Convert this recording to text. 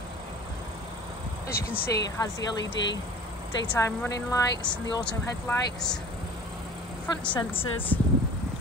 As you can see, it has the LED daytime running lights and the auto headlights, front sensors.